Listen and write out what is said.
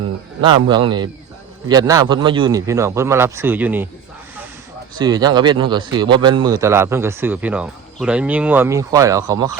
หน้าเมืองนี่ เวียดนามเพิ่นมาอยู่นี่พี่น้องเพิ่นมารับซื้ออยู่นี่ ซื้อหยังกะเวียดเพิ่นก็ซื้อบ่แม่นมือตลาดเพิ่นก็ซื้อพี่น้องผู้ใดมีงัวมีควายเอาเขามา